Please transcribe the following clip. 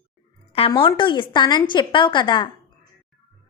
Amount ఇస్తానని చెప్పావు కదా.